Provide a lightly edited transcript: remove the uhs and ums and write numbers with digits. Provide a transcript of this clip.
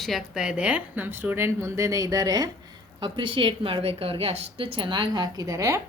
ಖುಷಿ ಆಗ್ತಾ ಇದೆ. ನಮ್ಮ ಸ್ಟೂಡೆಂಟ್ ಮುಂದೆನೇ ಇದ್ದಾರೆ, ಅಪ್ರಿಷಿಯೇಟ್ ಮಾಡಬೇಕು ಅವ್ರಿಗೆ, ಅಷ್ಟು ಚೆನ್ನಾಗಿ ಹಾಕಿದ್ದಾರೆ.